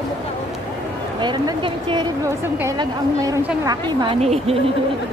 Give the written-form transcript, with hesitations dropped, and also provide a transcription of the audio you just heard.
Mayroon din kami cherry blossom, kaya lang ang mayroon siyang lucky money.